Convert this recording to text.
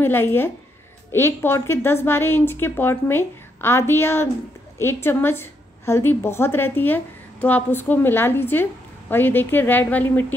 मिलाई है। एक पॉट के 10-12 इंच के पॉट में आधी या 1 चम्मच हल्दी बहुत रहती है, तो आप उसको मिला लीजिए। और ये देखिए रेड वाली मिट्टी।